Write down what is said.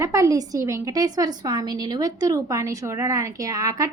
చల్లపల్లి శ్రీ వెంకటేశ్వర స్వామి నిలువెత్తు రూపాన్ని చూడడానికి.